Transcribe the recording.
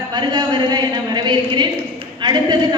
வருக வருக என வரவேற்கிறேன். அடுத்தது.